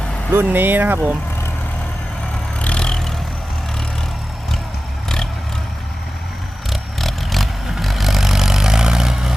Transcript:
รุ่นนี้นะครับผม